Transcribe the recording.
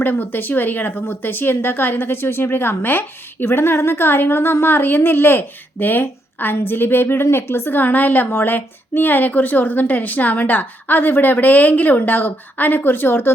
നമ്മുടെ മുത്തശ്ശി വരികയാണ്. അപ്പം മുത്തശ്ശി എന്താ കാര്യം എന്നൊക്കെ ചോദിച്ചപ്പോഴേക്കും, അമ്മേ ഇവിടെ നടന്ന കാര്യങ്ങളൊന്നും അമ്മ അറിയുന്നില്ലേ? ദേ അഞ്ജലി ബേബിയുടെ നെക്ലസ് കാണാനില്ല മോളെ, നീ അതിനെക്കുറിച്ച് ഓർത്തൊന്നും ടെൻഷൻ ആവണ്ട, അതിവിടെ എവിടെയെങ്കിലും ഉണ്ടാകും, അതിനെക്കുറിച്ച് ഓർത്തൊന്നും.